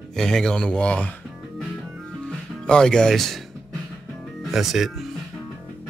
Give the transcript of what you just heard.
And hang it on the wall. All right, guys, that's it.